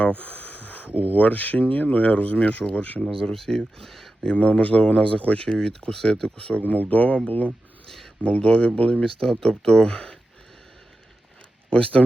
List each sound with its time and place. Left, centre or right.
0.2 s a sound: left
1.1 s speech: left
3.0 s speech: centre
4.2 s speech: left
6.7 s speech: left
7.9 s a sound: centre
8.2 s speech: left
9.0 s speech: centre
11.7 s speech: left